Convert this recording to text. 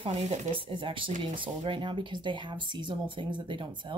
Funny that this is actually being sold right now because they have seasonal things that they don't sell.